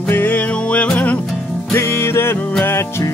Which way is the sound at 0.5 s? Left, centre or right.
Left.